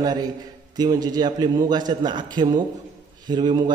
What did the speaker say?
आहे ती म्हणजे जे आपले मूग असतात ना, अख्खे मूग, हिरवे मूग.